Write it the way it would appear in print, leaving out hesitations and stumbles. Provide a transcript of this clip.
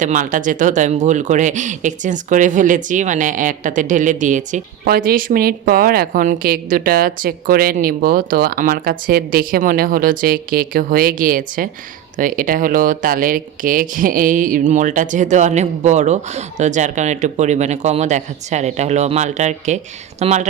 মালটা যেত, তো আমি ভুল করে এক্সচেঞ্জ করে ফেলেছি, মানে একটাতে ঢেলে দিয়েছি। 35 মিনিট পর এখন কেক দুটা চেক করে নিব। তো আমার কাছে দেখে মনে হলো যে কেক হয়ে গিয়েছে। তো এটা হলো তালের কেক। এই মোলটা যেহেতু অনেক বড়, তো যার কারণে একটু পরিমাণে কমও দেখাচ্ছে। আর এটা হলো মালটার কেক। তো মালটা।